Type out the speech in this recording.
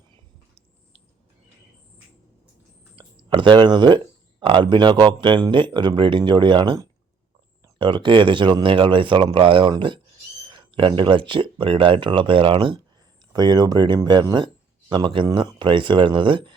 അടുത്ത വരുന്നത് ആൽബിനോ കോക്ടെയിലിന്റെ ഒരു ബ്രീഡിംഗ് ജോഡിയാണ്. അവർക്ക് ഏകദേശം 1.25 വയസ്സോളം പ്രായമുണ്ട്. 2 ക്ലച്ച് ബ്രീഡായിട്ടുള്ള പെയറാണ്. അപ്പോൾ ഈ ഒരു ബ്രീഡിംഗ് പെയറിന് നമുക്കിന്ന് പ്രൈസ് വരുന്നത്